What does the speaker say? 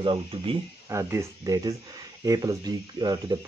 Out to be this, that is a plus b to the